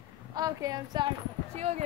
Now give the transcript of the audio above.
Okay, I'm sorry. See you again.